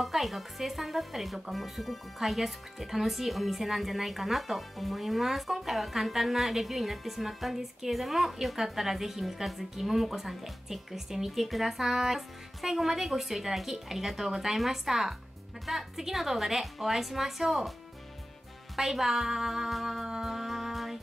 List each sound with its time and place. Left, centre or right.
0.0 s a woman's voice: centre
18.8 s music: centre